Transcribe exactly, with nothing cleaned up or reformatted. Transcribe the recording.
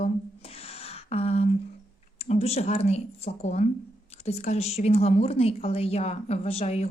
Дуже гарний флакон. Хтось каже, що він гламурний, але я вважаю його.